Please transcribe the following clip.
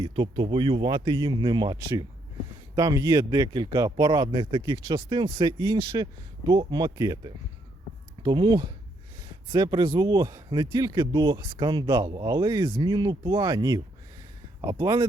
Тобто воювати їм нема чим. Там є декілька парадних таких частин, все інше то макети. Тому це призвело не тільки до скандалу, але й зміну планів. А плани